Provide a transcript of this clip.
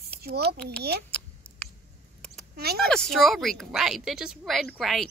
Strawberry. It's not a strawberry grape. They're just red grapes.